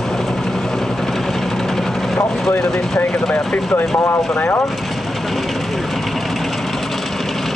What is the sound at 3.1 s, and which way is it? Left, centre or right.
Speech, centre.